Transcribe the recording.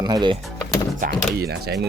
ให้เลย 3 ที่นะใช้มือ